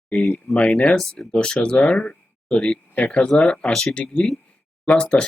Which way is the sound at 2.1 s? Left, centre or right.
Centre.